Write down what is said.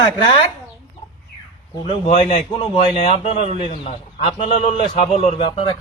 রাখ। কোনো ভয় নাই, কোনো ভয় নাই। আপনারা লড়লেন না, আপনারা লড়লে সাপও লড়বে। আপনারা।